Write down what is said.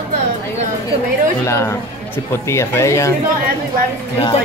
La chipotilla fea. La.